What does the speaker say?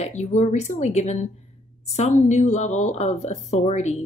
You were recently given some new level of authority.